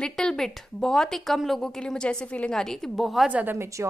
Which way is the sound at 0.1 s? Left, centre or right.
Centre.